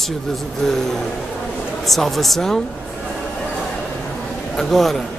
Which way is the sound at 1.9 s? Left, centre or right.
Centre.